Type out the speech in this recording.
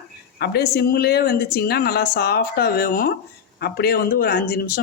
அப்படியே சிம்மிலே வந்துச்சிங்கன்னா நல்லா சாஃப்டாக வேகும். அப்படியே வந்து ஒரு 5 நிமிஷம்.